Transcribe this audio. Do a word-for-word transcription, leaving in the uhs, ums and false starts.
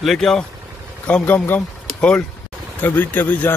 लेके आओ, कम कम कम होल्ड। कभी कभी जाना।